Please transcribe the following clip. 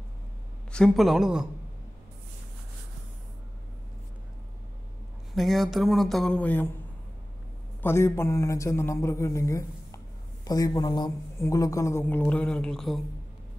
Simple, அவ்வளோதான். நீங்கள் திருமண தகவல் மையம் பதிவு பண்ணணும்னு நினச்ச அந்த நம்பருக்கு நீங்கள் பதிவு பண்ணலாம், உங்களுக்கோ அல்லது உங்கள் உறவினர்களுக்கோ.